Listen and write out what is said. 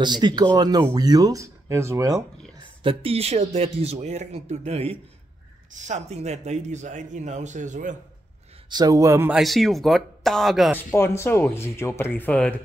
The sticker on the wheels as well. Yes. The t-shirt that he's wearing today, something that they design in-house as well. So I see you've got Targa sponsor, or is it your preferred?